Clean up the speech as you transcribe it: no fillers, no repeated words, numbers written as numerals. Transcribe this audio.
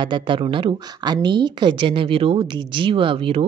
ತರುಣರು ಅನೇಕ ಜನವಿರೋಧಿ, ಜೀವ ವಿರೋಧಿ.